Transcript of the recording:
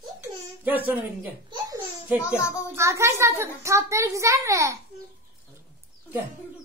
Gel sana vereyim gel. Çek gel. Arkadaşlar tatları güzel mi? Gel.